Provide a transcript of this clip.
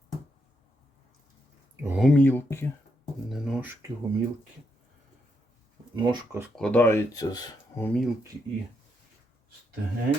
Гомілки, не ножки, гомілки. Ножка складається з гомілки і стегень.